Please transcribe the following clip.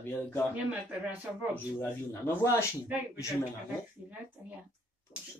Wielka Nie ma teraz owocu. Żurawina. No właśnie, Daj łyżeczkę na zimę mamy. chwilę, to ja. Proszę.